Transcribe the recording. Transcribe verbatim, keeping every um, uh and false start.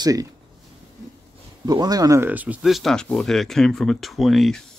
See. But one thing I noticed was this dashboard here came from a twenty.